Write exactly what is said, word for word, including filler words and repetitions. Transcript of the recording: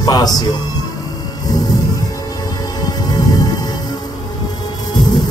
Espacio.